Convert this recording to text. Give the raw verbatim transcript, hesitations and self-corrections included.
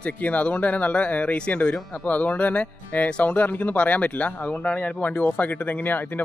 Check ചെയ്യുന്നത്. അതുകൊണ്ട് തന്നെ നല്ല റേസ് ചെയ്യേണ്ടി വരും. അപ്പോൾ അതുകൊണ്ട് തന്നെ സൗണ്ട് കാരണം എനിക്കൊന്നും പറയാൻ പറ്റില്ല. അതുകൊണ്ടാണ് ഞാനിപ്പോൾ വണ്ടി ഓഫ് ആക്കിയിട്ടത്. എങ്ങനെയാണ് ഇതിന്റെ.